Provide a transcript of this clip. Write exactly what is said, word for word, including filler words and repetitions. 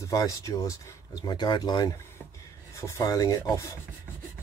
The vice jaws as my guideline for filing it off.